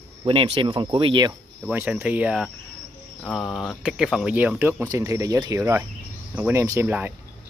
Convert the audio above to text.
Quý anh em xem ở phần cuối video thì Quang Sinh Thi cái phần video hôm trước Quang Sinh Thi đã giới thiệu rồi, quý anh em xem lại.